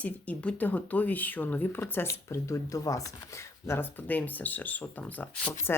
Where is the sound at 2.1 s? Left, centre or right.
Left.